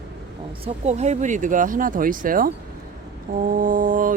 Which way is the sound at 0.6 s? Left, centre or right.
Right.